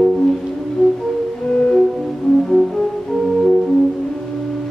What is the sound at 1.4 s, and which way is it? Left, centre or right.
Music, centre.